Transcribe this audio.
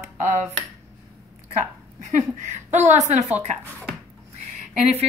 Of cup. A little less than a full cup. And if you're